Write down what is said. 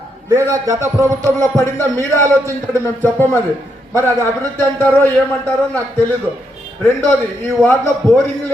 లేదా గత ప్రభుత్వంలో పడిందా? మీరే ఆలోచించండి, మేము చెప్పమది. మరి అది అభివృద్ధి అంటారో ఏమంటారో నాకు తెలీదు. రెండోది, ఈ వార్డులో బోరింగ్.